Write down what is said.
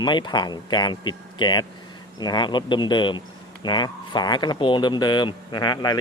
ไม่ผ่านการติดแก๊สนะฮะรถเดิมๆนะฝากระโปรงเดิมๆนะฮะรายละ